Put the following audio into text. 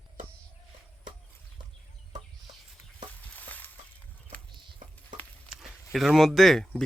এটার মধ্যে।